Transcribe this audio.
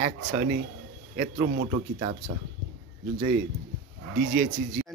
Act छ नि, यत्रो मोटो किताब छ जुन चाहिँ डिजिएचसी।